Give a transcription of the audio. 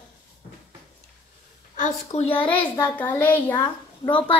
Els collarets de Calella no.